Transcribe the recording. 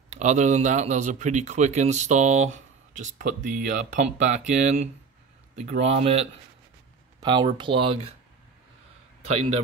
Other than that, that was a pretty quick install. Just put the pump back in, the grommet, power plug, tightened